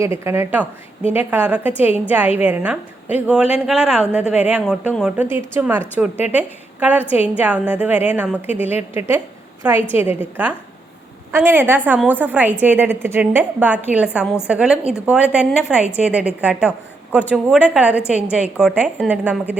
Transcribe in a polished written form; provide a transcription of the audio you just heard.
എടുക്കണം കേട്ടോ. ഇതിന്റെ കളറൊക്കെ ചേഞ്ച് ആയി വരണം. ഒരു ഗോൾഡൻ കളർ ആവുന്നത് വരെ അങ്ങോട്ടും ഇങ്ങോട്ടും തിരിച്ചും മറിച്ചും ഇട്ടിട്ട് കളർ ചേഞ്ച് ആവുന്നത് വരെ നമുക്ക് ഇതിലിട്ടിട്ട് ഫ്രൈ ചെയ്തെടുക്കാം. അങ്ങനെ ഇതാ സമൂസ ഫ്രൈ ചെയ്തെടുത്തിട്ടുണ്ട്. ബാക്കിയുള്ള സമൂസകളും ഇതുപോലെ തന്നെ ഫ്രൈ ചെയ്തെടുക്കുക കേട്ടോ. കുറച്ചും കൂടെ കളർ ചേഞ്ച് ആയിക്കോട്ടെ. എന്നിട്ട് നമുക്കിത്